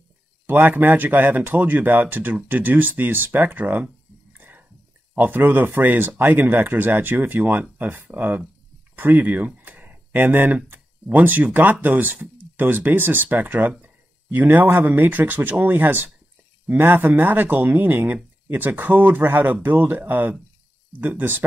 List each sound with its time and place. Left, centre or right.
0.5 s speech: right
3.3 s a sound: right
5.1 s speech: right